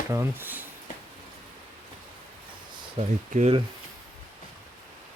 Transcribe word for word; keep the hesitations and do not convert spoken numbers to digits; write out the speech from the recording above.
Entrance, cycle.